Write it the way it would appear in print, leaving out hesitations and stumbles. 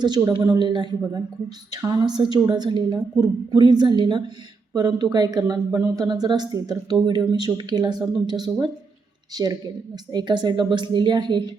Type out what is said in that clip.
चिवडा बनवलेला आहे बघा, खूप छान असा चिवडा झालेला, कुरकुरीत झालेला. परंतु काय करणार, बनवताना जर असते तर तो व्हिडिओ मी शूट केला असता, तुमच्यासोबत शेअर केलेला असता. एका साईडला बसलेली आहे.